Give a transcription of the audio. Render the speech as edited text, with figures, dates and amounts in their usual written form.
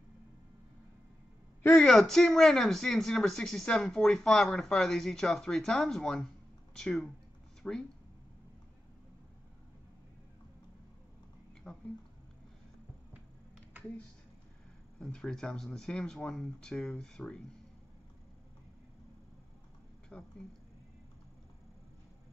Here we go. Team Random, CNC number 6745. We're going to fire these each off 3 times. 1, 2, 3. Copy. Paste. And 3 times on the teams. 1, 2, 3. Copy.